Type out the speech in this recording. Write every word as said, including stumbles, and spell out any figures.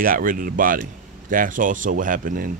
Got rid of the body. That's also what happened in.